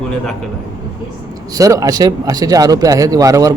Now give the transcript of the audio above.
गुन्हे दाखल आहेत. सर, असे असे जे आरोपी आहेत ते वारंवार.